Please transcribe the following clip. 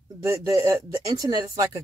The internet is like a